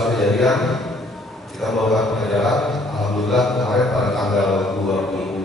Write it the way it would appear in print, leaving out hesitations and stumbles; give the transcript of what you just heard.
Kejadian, kita melakukan pengejaran. Alhamdulillah kemarin pada tanggal 20.